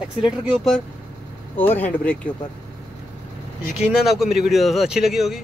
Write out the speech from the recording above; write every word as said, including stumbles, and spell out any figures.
Accelerator के ऊपर और हैंड ब्रेक के ऊपर। यकीनन आपको मेरी वीडियो अच्छी लगी होगी।